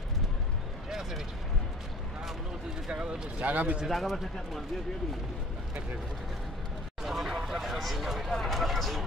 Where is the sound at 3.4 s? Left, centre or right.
Right.